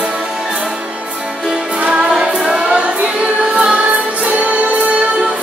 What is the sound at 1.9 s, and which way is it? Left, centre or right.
Music, centre.